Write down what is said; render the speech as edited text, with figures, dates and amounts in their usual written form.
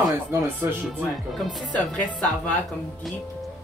Non, mais ça, je te dis. Comme si c'est un vrai ça va, comme deep.